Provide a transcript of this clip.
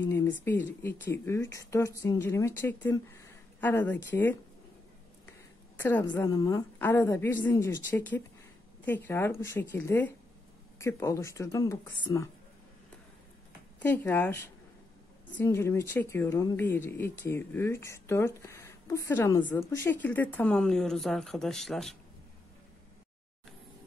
İğnemiz 1 2 3 4 zincirimi çektim. Aradaki trabzanımı arada bir zincir çekip tekrar bu şekilde küp oluşturdum bu kısma. Tekrar zincirimi çekiyorum. 1 2 3 4. Bu sıramızı bu şekilde tamamlıyoruz arkadaşlar.